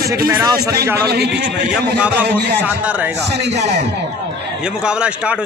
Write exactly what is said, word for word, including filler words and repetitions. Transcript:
सिख मैना और सनी जाड़ौल के बीच में यह मुकाबला बहुत ही शानदार रहेगा। ये मुकाबला स्टार्ट हो।